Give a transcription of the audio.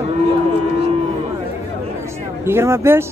25.